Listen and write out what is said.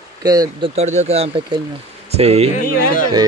Que el doctor dijo que eran pequeños. Sí. Sí.